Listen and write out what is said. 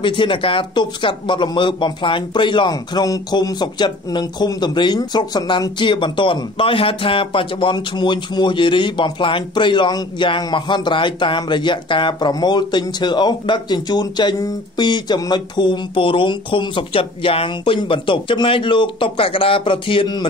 វិធានការទប់ស្កាត់បទល្មើសបំផ្លាញព្រៃឡង់ក្នុងឃុំសុខចិត្តនិងឃុំទំរីងស្រុកសណ្ដាន់ជាបន្ទាន់ ដោយហេតុថាបច្ចុប្បន្នឈ្មួញឈ្មោះយេរីបំផ្លាញព្រៃឡង់យ៉ាងមហន្តរាយតាមរយៈការប្រមូលទិញឈើអុសដឹកជញ្ជូនចេញពីចំណុចភូមិពោរងឃុំសុខចិត្តយ៉ាងពេញបន្ទុក។ ចំណែកលោកតុបកក្កដាប្រធានម